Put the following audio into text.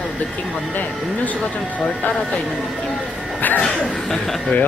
느낀 건데 음료수가 좀 덜 따라져 있는 느낌. 왜요?